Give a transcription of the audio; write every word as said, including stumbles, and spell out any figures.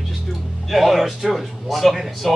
Just do all there Yeah, no, no. is to it is one minute. So, so.